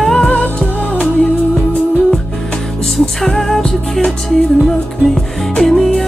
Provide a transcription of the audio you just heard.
Adore you, but sometimes you can't even look me in the